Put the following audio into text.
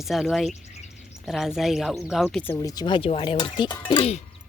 चालू आहे. तर आज आहे गावठी चवळीची भाजी वाड्यावरती.